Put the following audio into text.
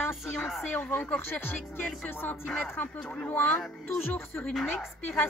Si on sait, on va encore chercher quelques centimètres un peu plus loin, toujours sur une expiration.